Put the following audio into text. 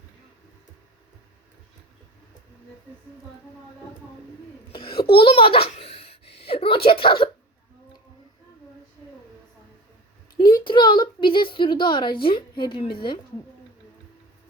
Nefesin zaten hala tam değil. Oğlum adam roket alıp Hava alırken böyle şey oluyor sanki. Nitro alıp bize sürdü aracı hepimizi. Olmuyor.